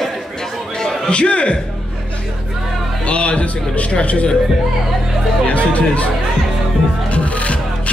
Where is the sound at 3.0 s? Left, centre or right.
Left.